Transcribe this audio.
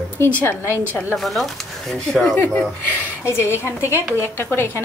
ইনশাআল্লাহ ইনশাআল্লাহ বলো। ইনশাআল্লাহ। এই যে এখান থেকে দুই একটা করে এখানে।